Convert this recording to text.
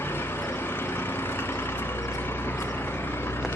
(no speech)